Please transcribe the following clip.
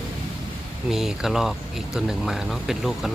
มีกระรอกอีกตัวหนึ่งมาเนาะเป็นลูกกระ